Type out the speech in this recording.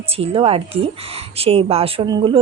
ছিল আর কি, সেই বাসনগুলো।